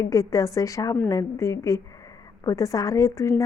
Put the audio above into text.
গেতে আছে সামনের দিকে, কইতেছে আরে তুই না।